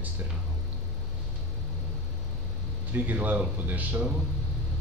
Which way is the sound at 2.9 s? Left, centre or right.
Right.